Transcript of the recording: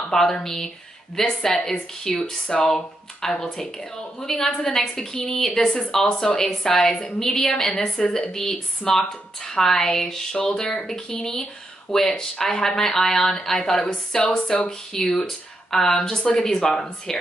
Bother me. This set is cute, so I will take it. So moving on to the next bikini, this is also a size medium, and this is the smocked tie shoulder bikini, which I had my eye on. I thought it was so, so cute. Just look at these bottoms here.